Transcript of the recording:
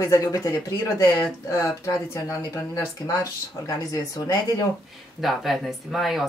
Za ljubitelje prirode, tradicionalni planinarski marš organizuje se u nedjelju. Da, 15. maj,